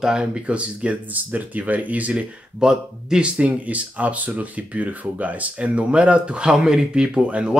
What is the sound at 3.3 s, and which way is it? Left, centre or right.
Speech, right.